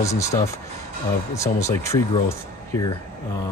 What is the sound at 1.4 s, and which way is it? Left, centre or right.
Speech, centre.